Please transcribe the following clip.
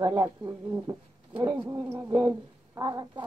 Olha, 20, 3 dele. Fala.